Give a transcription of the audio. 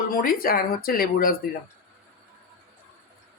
গোলমরিচ আর হচ্ছে লেবু রস দিলাম।